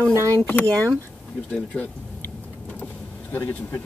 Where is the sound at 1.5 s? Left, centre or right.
Centre.